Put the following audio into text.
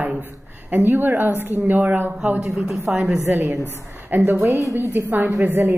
And you were asking, Nora, how do we define resilience? And the way we defined resilience